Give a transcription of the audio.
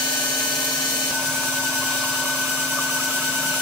(no speech)